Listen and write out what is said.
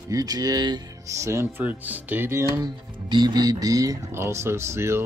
UGA Sanford Stadium DVD, also sealed.